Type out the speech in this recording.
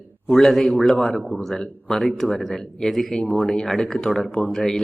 உள்ளதை உள்ளவாறு கூறுதல், மறித்து வருதல், எதுகை மோனை அடுக்கு தொடர் போன்ற.